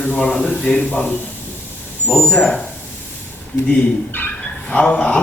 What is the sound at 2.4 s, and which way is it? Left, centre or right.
Speech, left.